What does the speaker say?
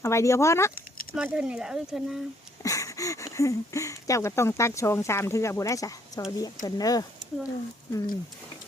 เอาใบเดียวพอเนาะ มาเทื่อนี้แล้วเทื่อหน้า เจ้าก็ต้องตักชองสามเทื่อผู้ได้จ้ะซอยเบียกเพิ่นเด้อ